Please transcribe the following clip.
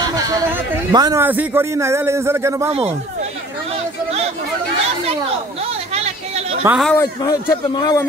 Mano así, Corina, dale, yo solo que nos vamos. Más agua, más, Chepe, más agua.